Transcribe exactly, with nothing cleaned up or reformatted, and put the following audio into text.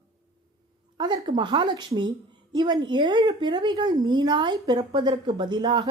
அதற்கு மகாலட்சுமி, இவன் ஏழு பிறவிகள் மீனாய் பிறப்பதற்கு பதிலாக.